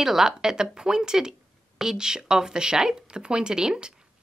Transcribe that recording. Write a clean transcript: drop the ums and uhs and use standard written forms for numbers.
Needle up at the pointed edge of the shape, the pointed end.